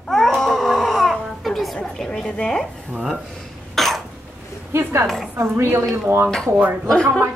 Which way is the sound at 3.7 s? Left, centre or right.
Centre.